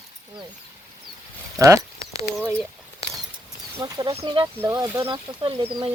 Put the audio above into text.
होय. हा. होय, मस्त रसनी घातलं व 2 वाजता सोडले ते. म्हणजे.